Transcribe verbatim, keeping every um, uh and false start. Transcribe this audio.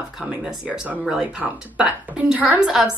Coming this year, so I'm really pumped. But in terms of